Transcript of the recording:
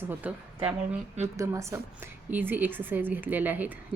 होतं. त्यामुळे मी एकदम असं इझी एक्सरसाइज घेतलेल्या आहेत.